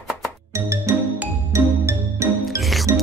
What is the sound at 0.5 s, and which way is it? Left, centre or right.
Music, right.